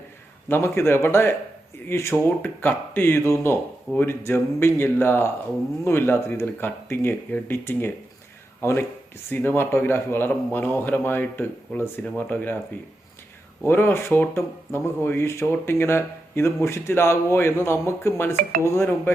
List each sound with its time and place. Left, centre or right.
0.4 s speech: left
2.4 s a man's voice: left
13.7 s speech: left